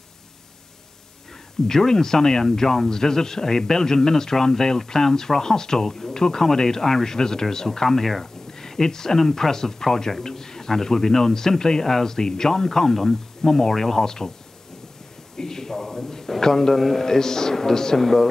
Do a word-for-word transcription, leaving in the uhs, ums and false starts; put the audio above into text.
During Sonny and John's visit, a Belgian minister unveiled plans for a hostel to accommodate Irish visitors who come here. It's an impressive project, and it will be known simply as the John Condon Memorial Hostel. Condon is the symbol.